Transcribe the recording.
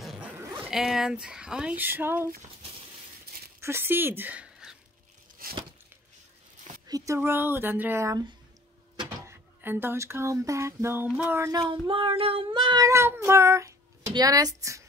And I shall proceed. Hit the road, Andreea. And don't come back no more, no more, no more, no more. To be honest,